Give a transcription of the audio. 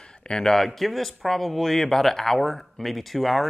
And give this probably about an hour, maybe 2 hours.